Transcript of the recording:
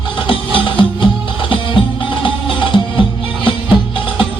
(no speech)